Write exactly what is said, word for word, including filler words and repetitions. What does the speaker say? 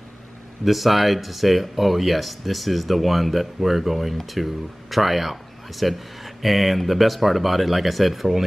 Decide to say, oh yes, this is the one that we're going to try out. I said, and the best part about it, like I said, for only